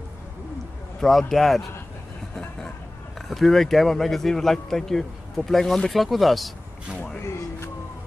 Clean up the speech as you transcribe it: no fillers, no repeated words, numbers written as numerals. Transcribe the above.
Proud dad. The Aphiwe Game On Magazine would like to thank you for playing on the clock with us. No worries.